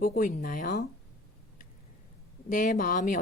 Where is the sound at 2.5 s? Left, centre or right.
Left.